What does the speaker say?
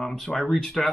So I reached out.